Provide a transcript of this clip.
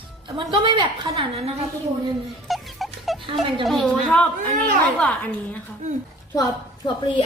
แต่มันก็ไม่แบบขนาดนั้นนะครับทุกคน ถ้ามันจะ หนูชอบอันนี้มากกว่าอันนี้นะคะ หัวปลี